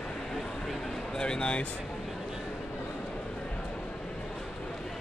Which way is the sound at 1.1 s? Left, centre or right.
Left.